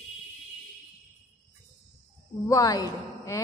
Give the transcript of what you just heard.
Wide.